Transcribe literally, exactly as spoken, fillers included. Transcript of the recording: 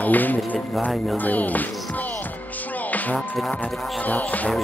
A limited vinyl release.